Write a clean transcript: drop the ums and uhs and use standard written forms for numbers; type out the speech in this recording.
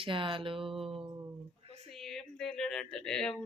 చాలు. ఏం తెలియడంటే.